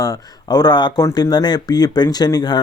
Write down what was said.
ಅವರ ಅಕೌಂಟಿಂದನೇ ಪೆನ್ಷನಿಗೆ.